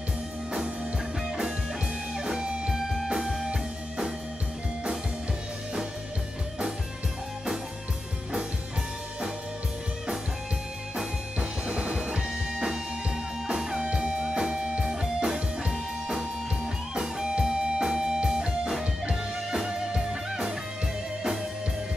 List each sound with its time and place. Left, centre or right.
1.2 s music: centre
2.7 s music: centre
11.3 s music: right
13.8 s music: right